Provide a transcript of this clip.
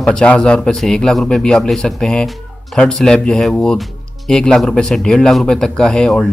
50,000 रुपये से 1 लाख रुपए भी आप ले सकते हैं। थर्ड स्लैब जो है वो 1 लाख रुपए से 1.5 लाख रुपए तक का है और।